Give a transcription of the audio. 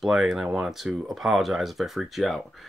And I wanted to apologize if I freaked you out.